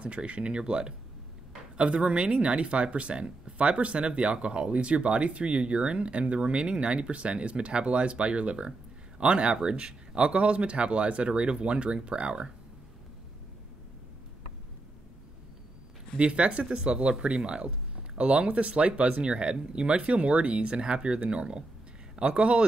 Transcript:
Concentration in your blood. Of the remaining 95%, 5% of the alcohol leaves your body through your urine and the remaining 90% is metabolized by your liver. On average, alcohol is metabolized at a rate of one drink per hour. The effects at this level are pretty mild. Along with a slight buzz in your head, you might feel more at ease and happier than normal. Alcohol